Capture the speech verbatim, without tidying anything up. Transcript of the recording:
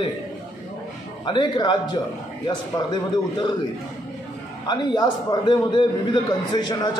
अनेक राज्य या स्पर्धेमध्ये उतरले आणि या स्पर्धेमध्ये विविध कन्सेशनाच्या.